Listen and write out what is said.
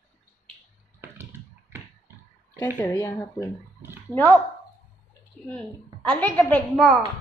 ใกล้เสร็จหรือยังครับปืน Nope. A little bit more.